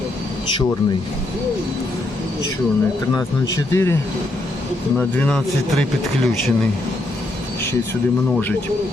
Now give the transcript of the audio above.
Чорний. Чорний 1304 на 12.3 підключений. Ще сюди множить.